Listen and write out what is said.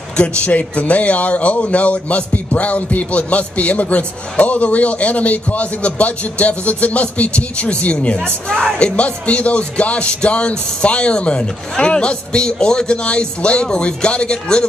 Good shape than they are. Oh no, it must be brown people. It must be immigrants. Oh, the real enemy causing the budget deficits. It must be teachers' unions. It must be those gosh darn firemen. It must be organized labor. We've got to get rid of